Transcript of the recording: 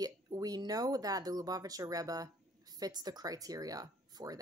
We know that the Lubavitcher Rebbe fits the criteria for